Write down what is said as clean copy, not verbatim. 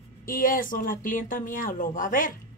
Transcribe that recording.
Y eso la clienta mía lo va a ver.